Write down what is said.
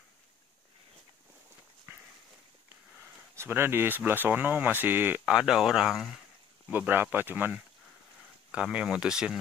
Sebenarnya di sebelah sono masih ada orang beberapa, cuman kami mutusin.